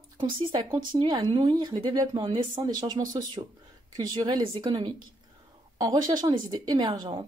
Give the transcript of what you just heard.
consiste à continuer à nourrir les développements naissants des changements sociaux, culturels et économiques, en recherchant les idées émergentes.